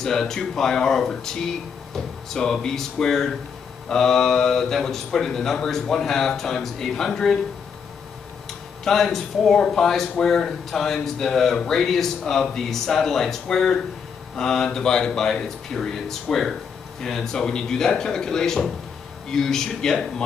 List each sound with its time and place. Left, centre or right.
0.0 s speech: centre
8.8 s speech: centre